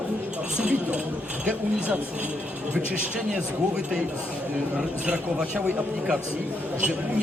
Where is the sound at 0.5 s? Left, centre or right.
Right.